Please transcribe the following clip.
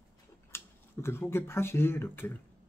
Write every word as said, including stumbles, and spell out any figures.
이렇게 속에 팥이 이렇게.